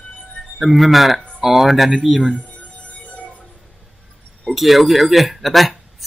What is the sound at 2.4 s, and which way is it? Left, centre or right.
Music, left.